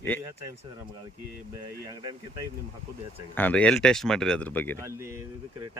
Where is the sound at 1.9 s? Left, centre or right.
Centre.